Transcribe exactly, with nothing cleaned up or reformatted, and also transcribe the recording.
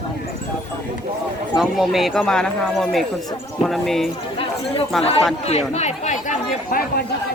น้องโมเมก็มานะคะ โมเมคนสโมเม มากับควานเขียวนะ